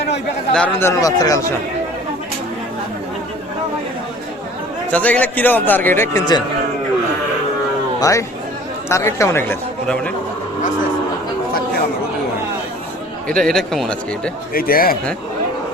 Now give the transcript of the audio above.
দারুণ দারুণ বাচ্চার কালেকশন। চাচা, এগুলা কিরকম টার্গেটে কিনছেন ভাই? টার্গেট কেমন এগুলা মোটামুটি? এটা কেমন আজকে এটা? এইটা? হ্যাঁ।